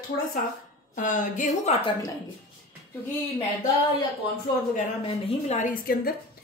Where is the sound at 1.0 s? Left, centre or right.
Left.